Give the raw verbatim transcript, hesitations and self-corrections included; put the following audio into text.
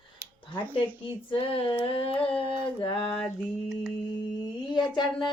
फाटकीच गादी. या चरणा.